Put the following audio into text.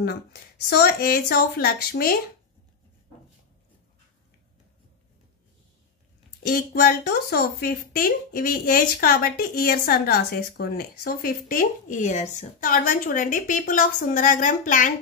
So age of Lakshmi equal to so 15, ఇవి age కాబట్టి years అని రాసేసుకోండి. So 15 years. Third one చూడండి, people of Sundaragram plan.